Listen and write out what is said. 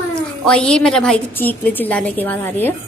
और ये मेरे भाई की चीख चिल्लाने के बाद आ रही है।